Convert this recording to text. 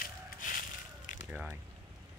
Rồi.